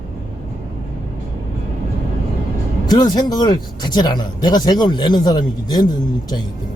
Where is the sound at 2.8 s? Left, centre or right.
Centre.